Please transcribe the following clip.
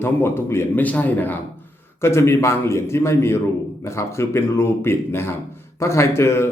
ทั้งหมดทุกเหรียญไม่ใช่นะครับ ก็จะมีบางเหรียญที่ไม่มีรูนะครับ คือเป็นรูปิดนะครับ ถ้าใครเจอ